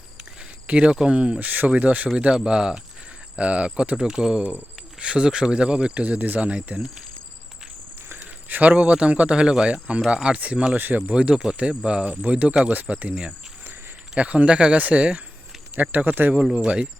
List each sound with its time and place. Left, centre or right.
0.7 s speech: right
1.5 s speech: right
2.2 s speech: centre
3.9 s speech: centre; by 6.5 s right
8.4 s speech: right
8.8 s speech: right
10.8 s speech: right
11.1 s speech: right
14.2 s speech: right
15.7 s speech: right
16.3 s speech: centre